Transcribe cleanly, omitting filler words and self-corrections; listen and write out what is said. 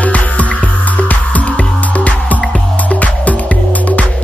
(no speech)